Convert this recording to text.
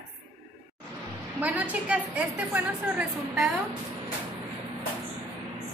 Bueno, chicas, este fue nuestro resultado.